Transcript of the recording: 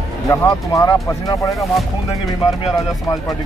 जहां तुम्हारा पसीना पड़ेगा वहां खून देंगे भीम आर्मी और आजाद समाज पार्टी।